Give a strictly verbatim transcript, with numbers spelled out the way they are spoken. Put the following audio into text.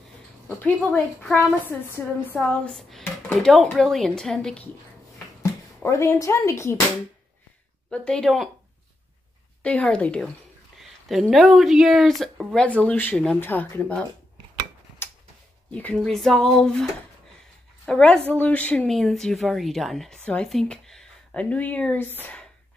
Where people make promises to themselves they don't really intend to keep. Or they intend to keep them, but they don't, they hardly do. The New Year's resolution I'm talking about. You can resolve. A resolution means you've already done. So I think a New Year's